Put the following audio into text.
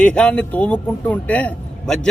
దేహాన్ని తోముకుంటూ ఉంటే.